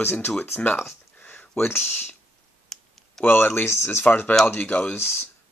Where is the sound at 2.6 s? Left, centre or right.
Centre.